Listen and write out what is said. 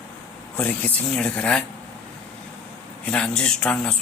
ஒரு கெஸிங் எடுக்கிறேன். ஏன்னா 5 ஸ்ட்ராங் நான்.